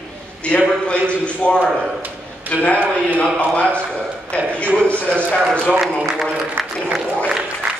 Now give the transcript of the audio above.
The Everglades in Florida, Denali in Alaska, at the USS Arizona Memorial in Hawaii.